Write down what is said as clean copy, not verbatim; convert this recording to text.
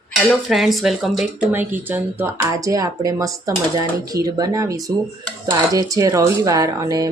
Hello friends, welcome back to my kitchen. તો આજે આપણે મસ્ત મજાની ખીર બનાવીશું. તો આજે છે રવિવાર અને